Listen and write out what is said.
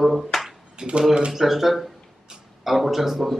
Wykonując przeszczep, albo często.